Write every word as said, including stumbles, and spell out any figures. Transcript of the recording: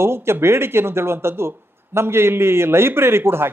ಬಹುಮುಖ್ಯ ಬೇಡಿಕೆ ಏನು ಅಂತ ಹೇಳುವಂಥದ್ದು, ನಮಗೆ ಇಲ್ಲಿ ಲೈಬ್ರರಿ ಕೂಡ ಹಾಗೆ.